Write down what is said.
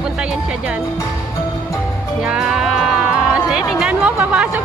Punta yan siya dyan. Yan. Sige, tingnan mo, papasok.